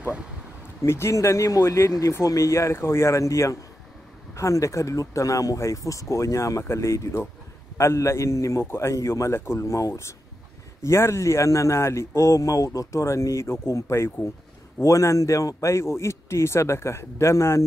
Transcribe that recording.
Mi jindanii mo e leydi ndin fow, min yaari ka o yara ndiyan. Hande kadi luttanaa mo hay fus ko o ñaama ka leydi ɗoo. Alla inni mo ko an yo malakul mawt. Yarli a nanaali oo mawɗo toraniiɗo kun paykun, wonande ɓay o ittii sadaka, danani.